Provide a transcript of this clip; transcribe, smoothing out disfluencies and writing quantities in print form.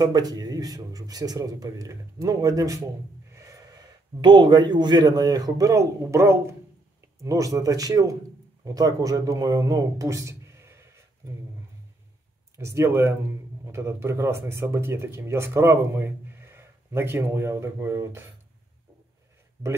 Сабатье, и все, чтобы все сразу поверили. Ну, одним словом. Долго и уверенно я их убирал, убрал, нож заточил. Вот так уже думаю, ну пусть сделаем вот этот прекрасный сабатье таким яскравым. И накинул я вот такой вот.